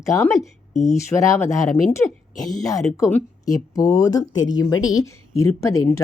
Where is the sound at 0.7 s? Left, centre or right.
Left.